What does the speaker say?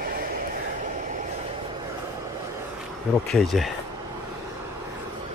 이렇게 이제.